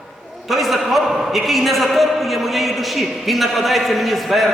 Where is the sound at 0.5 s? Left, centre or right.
Centre.